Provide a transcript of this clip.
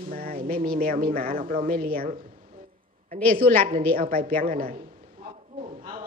ไม่มีแมวมีหมาหรอกเราไม่เลี้ยง อันนี้สุรัตน์นั่นดิเอาไปเปียงอ่ะนะ เอา